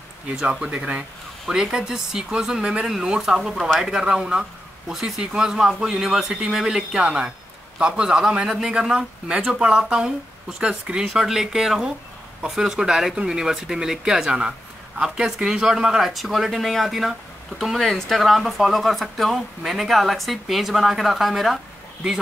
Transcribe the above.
ये जो आपको दिख रहे हैं। और एक है जिस सीक्वेंस में मैं मेरे नोट्स आपको प्रोवाइड कर रहा हूँ ना, उसी सीक्वेंस में आपको यूनिवर्सिटी में भी लिख के आना है। तो आपको ज़्यादा मेहनत नहीं करना, मैं जो पढ़ाता हूँ उसका स्क्रीनशॉट लेके रहो और फिर उसको डायरेक्ट तुम यूनिवर्सिटी में लिख के आ जाना। आपके स्क्रीनशॉट में अगर अच्छी क्वालिटी नहीं आती ना तो तुम मुझे इंस्टाग्राम पर फॉलो कर सकते हो। मैंने क्या अलग से पेज बना के रखा है मेरा, दी।